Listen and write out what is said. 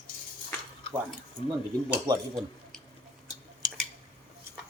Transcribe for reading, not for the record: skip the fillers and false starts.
กว้านถุงเงินก็ยังปวดๆ อยู่พุ่น